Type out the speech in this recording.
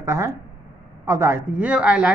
है of the eye. तो ये।